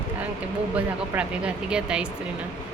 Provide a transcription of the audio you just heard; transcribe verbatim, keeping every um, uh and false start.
કારણ કે બહુ બધા કપડાં ભેગા થઈ ગયા હતા ઇસ્ત્રીના.